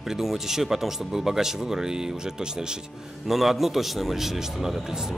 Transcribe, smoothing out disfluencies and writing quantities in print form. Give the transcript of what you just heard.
Придумывать еще, и потом, чтобы был богаче выбор, и уже точно решить. Но на одну точно мы решили, что надо клип снимать.